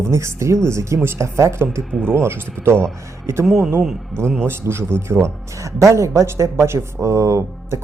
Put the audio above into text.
В них стріли з якимось ефектом типу урона, щось типу того. І тому, ну, вони наносять дуже великий урон. Далі, як бачите, я побачив.